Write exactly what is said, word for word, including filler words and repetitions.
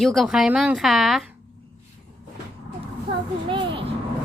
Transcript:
อยู่กับใครมั่งคะ พ่อคุณแม่